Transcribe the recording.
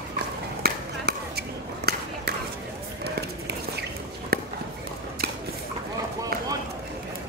12-12-1.